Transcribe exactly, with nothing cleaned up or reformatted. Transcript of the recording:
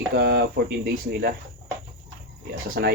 Ika fourteen days nila. Kaya sasanayin.